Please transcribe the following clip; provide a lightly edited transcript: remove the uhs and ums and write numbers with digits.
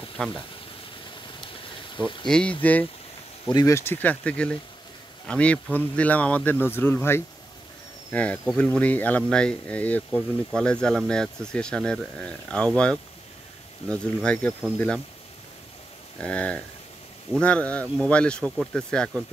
খুব ঠান্ডা। তো এই যে পরিবেশ ঠিক রাখতে গেলে আমি ফোন দিলাম আমাদের নজরুল ভাই, হ্যাঁ, Kapilmuni alumni, Kapilmuni college alumni অ্যাসোসিয়েশনের আহ্বায়ক নজরুল ভাইকে ফোন দিলাম। উনার মোবাইলে শো করতেছে এখন।